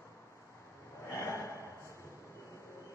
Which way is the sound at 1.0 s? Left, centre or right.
Left.